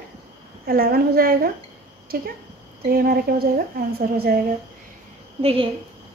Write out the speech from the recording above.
11 हो जाएगा, ठीक है। तो ये हमारा क्या हो जाएगा, आंसर हो जाएगा। देखिए।